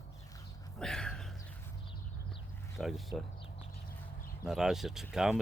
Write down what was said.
Także na razie czekamy.